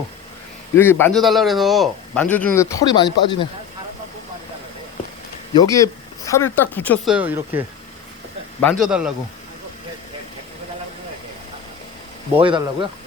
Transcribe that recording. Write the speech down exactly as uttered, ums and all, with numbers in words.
이렇게 만져달라 그래서 만져주는데 털이 많이 빠지네. 여기에 살을 딱 붙였어요. 이렇게 만져달라고. 뭐 해달라고요?